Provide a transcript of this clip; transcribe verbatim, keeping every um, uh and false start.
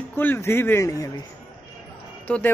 बिल्कुल भी भीड़ नहीं है अभी। तो।